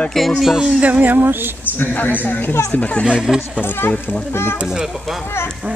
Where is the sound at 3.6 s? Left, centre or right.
Left.